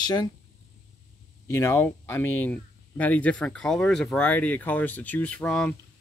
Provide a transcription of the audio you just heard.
You know, I mean, many different colors, a variety of colors to choose from.